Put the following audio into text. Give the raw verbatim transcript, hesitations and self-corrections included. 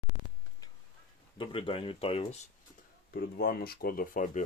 Добрий день, вітаю вас. Перед вами Шкода Фабія.